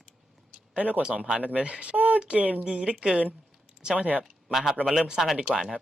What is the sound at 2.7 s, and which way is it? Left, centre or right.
Speech, centre.